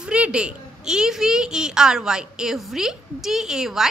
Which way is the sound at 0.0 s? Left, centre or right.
Centre.